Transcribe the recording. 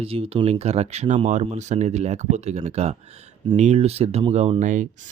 జీవితంలో ఇంకా రక్షణ మారు మనసు అనేది లేకపోతే గనక నీళ్లు సిద్ధముగా ఉన్నాయి.